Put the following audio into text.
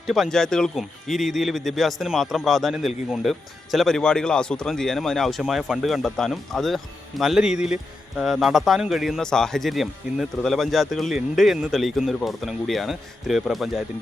മറ്റ് പഞ്ചായത്തുകൾക്കും ഈ രീതിയിൽ വിദ്യാഭ്യാസത്തിന് മാത്രം പ്രാധാന്യം നൽകിക്കൊണ്ട് ചില പരിപാടികൾ ആസൂത്രണം ചെയ്യാനും അതിനാവശ്യമായ ഫണ്ട് കണ്ടെത്താനും അത് നല്ല രീതിയിൽ നടത്താനും കഴിയുന്ന സാഹചര്യം ഇന്ന് ത്രിതല പഞ്ചായത്തുകളിൽ ഉണ്ട് എന്ന് തെളിയിക്കുന്ന ഒരു പ്രവർത്തനം കൂടിയാണ് തിരുവേഗപ്പുറ പഞ്ചായത്തിന്റെ.